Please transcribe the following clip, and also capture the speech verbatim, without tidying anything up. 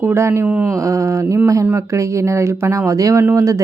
ಕೂಡ ನೀವು ನಿಮ್ಮ ಹೆಣ್ಮಕ್ಳಿಗೆ ಏನಾರ ಇಲ್ಲಪ್ಪ ನಾವು ಅದೇವು ಅನ್ನೋ ಒಂದು.